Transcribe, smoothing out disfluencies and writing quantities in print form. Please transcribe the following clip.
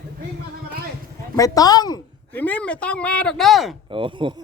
ไม่ต้องพี่มิมไม่ต้องมาดอกเด้อ โอ้